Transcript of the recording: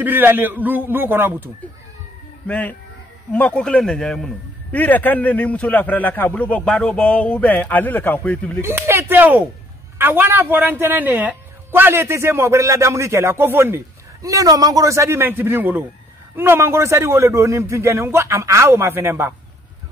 Tibili la lu kɔnɔ butu. Mais n ma ko kelen de ɲɛ ye mun i yɛrɛ ka ne ni muso la fɛrɛ la k'a bolo bɔ gbado bɔ ou bien ale le kan ko ye tibili kɛ. Ne tɛ o, a wana fɔra ntɛnɛn ne ye ko ale tɛ se mɔgɔ wɛrɛ ladamuni kɛ la ko fo ne. Ne nɔ mangoro sadi mɛn tibili wolo. N nɔ mangoro sadi wolo don ni finkɛni n ko a o ma fɛnɛ ba.